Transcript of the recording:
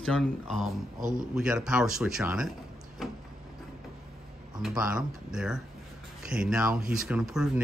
Done. We got a power switch on it on the bottom there. Okay, now he's going to put a